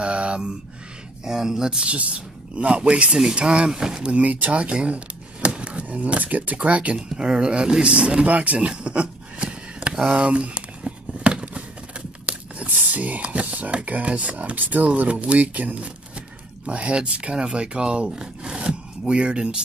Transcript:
And let's just not waste any time with me talking, and let's get to cracking, or at least unboxing. Let's see. Sorry guys, I'm still a little weak and my head's kind of like all weird and